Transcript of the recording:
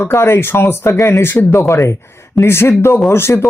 সরকার এই সংস্থাকে নিষিদ্ধ করে। নিষিদ্ধ ঘোষিত।